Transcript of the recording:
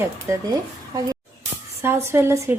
ಆಗ್ತದೆ. ಹಾಗೆ ಸಾಸಿವೆ ಎಲ್ಲ.